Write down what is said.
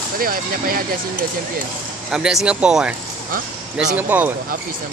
Kau tengok penyampai hadiah single champion. Ah, budak Singapura eh? Ha? Budak Singapura apa? Hafiz nama.